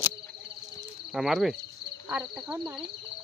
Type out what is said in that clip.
আর মারবে? আর একটা খাবার মারে।